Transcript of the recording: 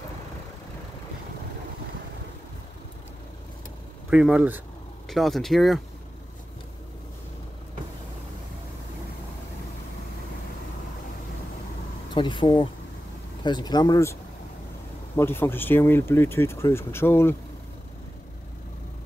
Premium models, cloth interior. 24,000 kilometers, multifunction steering wheel, Bluetooth cruise control.